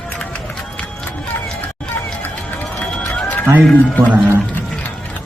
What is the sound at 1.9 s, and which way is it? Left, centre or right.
Run, left.